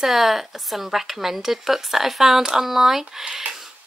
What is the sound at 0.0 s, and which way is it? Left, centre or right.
Speech, centre.